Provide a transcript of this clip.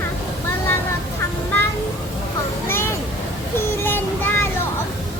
เวลาเราทำบ้านของเล่นที่เล่นได้เราเอา